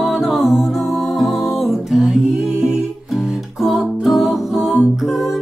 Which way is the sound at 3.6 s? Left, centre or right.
Centre.